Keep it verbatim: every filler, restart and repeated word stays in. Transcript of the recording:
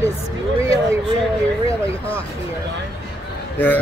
It's really, really, really hot here. Yeah.